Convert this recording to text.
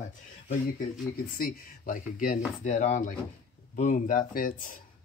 But you can see, like, again, it's dead on, like, boom, that fits.